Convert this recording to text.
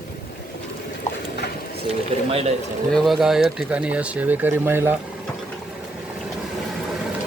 सेवेकरी महिला आहे सर्व. हे बघा, या ठिकाणी या सेवेकरी महिला.